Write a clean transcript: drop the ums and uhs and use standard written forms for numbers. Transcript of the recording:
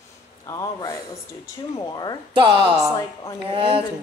All right, let's do two more. Looks like on your inventory.